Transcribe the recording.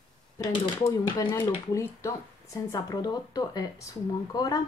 Prendo poi un pennello pulito senza prodotto e sfumo ancora.